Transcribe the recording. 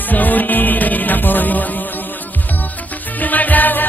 Sâu đi là môi.